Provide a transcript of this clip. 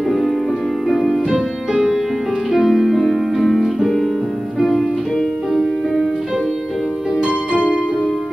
(no speech)